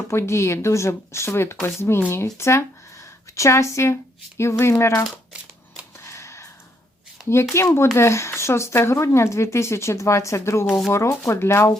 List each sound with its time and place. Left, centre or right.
0.1 s a woman's voice: left
6.0 s a sound: left
7.5 s a woman's voice: left